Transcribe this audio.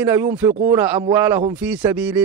Yunfiquuna amwaalahum fii sabiili.